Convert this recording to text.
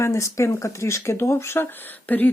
мене спинка трішки довша, перід.